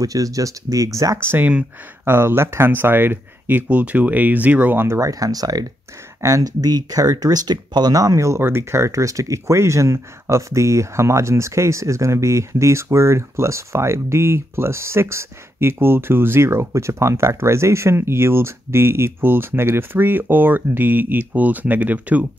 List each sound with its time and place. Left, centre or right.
0.0 s speech: right
1.2 s speech: right
4.8 s speech: right